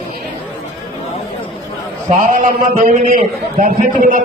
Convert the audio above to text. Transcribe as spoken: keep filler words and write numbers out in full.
సారలమ్మ దేవిని దర్శించుకున్న.